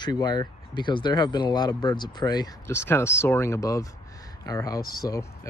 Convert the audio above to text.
Wire because there have been a lot of birds of prey just kind of soaring above our house. So